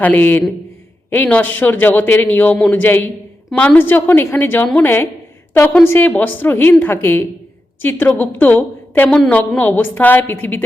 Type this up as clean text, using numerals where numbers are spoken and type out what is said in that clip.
এই নশ্বর জগতের নিয়ম অনুযায়ী মানুষ যখন এখানে জন্ম নেয় তখন সে বস্ত্রহীন থাকে। চিত্রগুপ্ত তেমন নগ্ন অবস্থায় পৃথিবীতে।